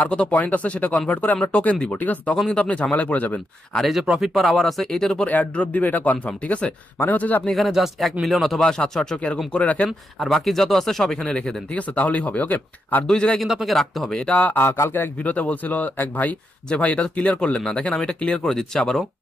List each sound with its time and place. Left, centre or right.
0.1 s speech: left
4.2 s speech: centre
5.2 s speech: left
7.5 s speech: centre
8.6 s speech: centre
9.5 s speech: left
10.1 s speech: centre
11.7 s speech: left
13.0 s speech: centre
13.4 s speech: centre
14.1 s speech: centre
14.4 s speech: left
16.6 s speech: left
18.5 s speech: centre